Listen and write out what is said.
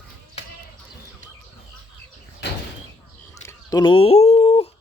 Tub Lus.